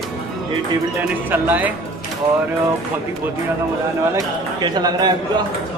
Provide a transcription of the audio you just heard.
ये table tennis चल रहा है और बहुत ही ज़्यादा मज़ा आने वाला है। कैसा लग रहा है आपको?